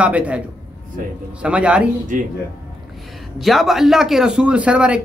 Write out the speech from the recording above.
साबित है जो। समझ आ रही है जी। जब अल्लाह के रसूल सरवर।